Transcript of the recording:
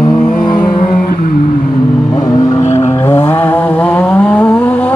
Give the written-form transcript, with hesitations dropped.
(no speech)